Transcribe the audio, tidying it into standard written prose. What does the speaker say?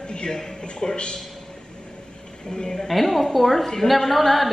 Yeah, of course. Ain't no of course. You never know nowadays.